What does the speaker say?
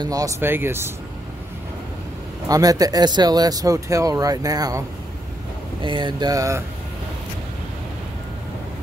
In Las Vegas. I'm at the SLS Hotel right now, and